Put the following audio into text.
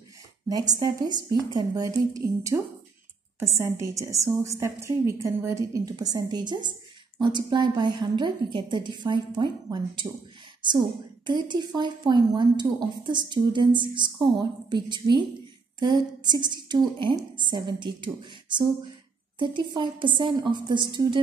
Next step is we convert it into percentages. So step 3, we convert it into percentages. Multiply by 100, you get 35.12. So 35.12 of the students scored between 62 and 72. So 35% of the students